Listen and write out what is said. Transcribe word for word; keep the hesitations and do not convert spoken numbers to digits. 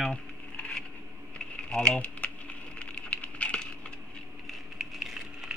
Holo.